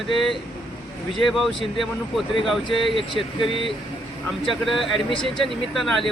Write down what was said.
मध्ये विजयभाऊ शिंदे म्हणून पोत्रे गावचे एक शेतकरी आमच्याकडे ॲडमिशनच्या निमित्तानं आले.